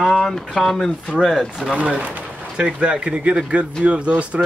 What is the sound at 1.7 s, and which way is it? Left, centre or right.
Speech, right.